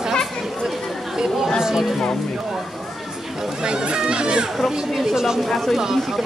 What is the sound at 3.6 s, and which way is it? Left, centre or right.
Speech, right.